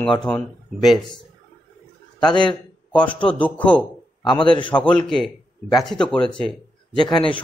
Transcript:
সংগঠন বেস। তাদের কষ্ট দুঃখ আমাদের সকলকে ব্যথিত করেছে, যেখানে।